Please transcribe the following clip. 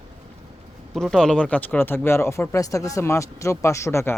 পুরোটা all over কাজ করা থাকবে। আর অফার প্রাইস থাকতেছে মাত্র 500 টাকা।